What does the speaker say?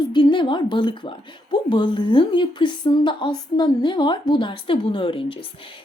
Bir ne var? Balık var. Bu balığın yapısında aslında ne var? Bu derste bunu öğreneceğiz.